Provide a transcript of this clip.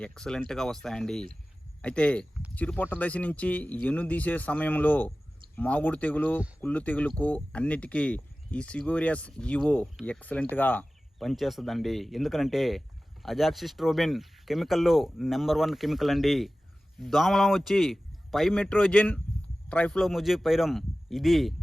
ఎక్సలెంట్గా వస్తాయండి. అయితే చిరుపొట్ట దశ నుంచి ఎన్ను తీసే సమయంలో మాగుడు తెగులు, కుళ్ళు తెగులుకు అన్నిటికీ ఈ సిగోరియస్ ఈవో ఎక్సలెంట్గా పనిచేస్తుందండి. ఎందుకంటే అజాక్సిస్ట్రోబిన్ కెమికల్లో నెంబర్ 1 కెమికల్ అండి. దోమలం వచ్చి పైమెట్రోజిన్ ట్రైఫ్లోముజిపైరమ్ ఇది.